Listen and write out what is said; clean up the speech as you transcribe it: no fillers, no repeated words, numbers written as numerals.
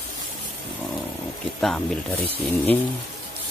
Oh, kita ambil dari sini.